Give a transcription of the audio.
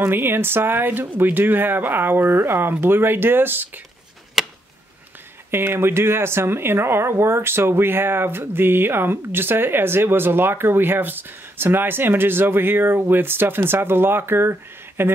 On the inside, we do have our Blu-ray disc, and we do have some inner artwork. So we have the, just as it was a locker, we have some nice images over here with stuff inside the locker. And then